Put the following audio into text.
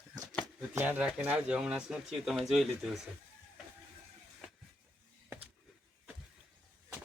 તો ધ્યાન રાખીને આવજો. હમણાં શું થયું તમે જોઈ લીધું હશે.